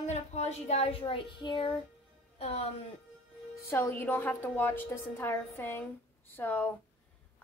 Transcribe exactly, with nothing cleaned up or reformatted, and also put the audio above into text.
I'm gonna pause you guys right here, um, so you don't have to watch this entire thing. So.